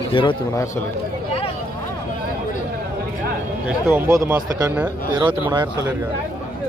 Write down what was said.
23,000 சொல்லியிருக்காங்க. 8-9 மாதத்து கன்று 23,000 சொல்லியிருக்காங்க.